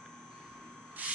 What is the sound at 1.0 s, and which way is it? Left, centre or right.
Rub, right.